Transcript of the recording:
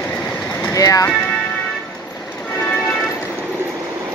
Yeah.